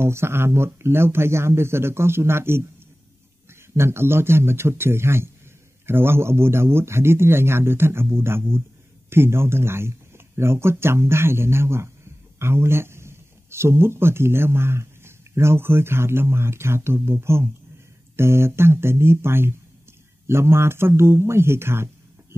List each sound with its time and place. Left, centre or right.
0.0 s speech: right
3.7 s speech: right